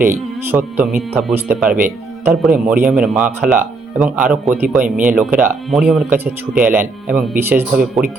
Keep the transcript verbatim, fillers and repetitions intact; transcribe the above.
সত্য মিথ্যা বুঝতে পারবে। তারপরে মরিয়মের মা খালা এবং আরও কতিপয় মেয়ে লোকেরা মরিয়মের কাছে ছুটে এলেন এবং বিশেষভাবে পরীক্ষা।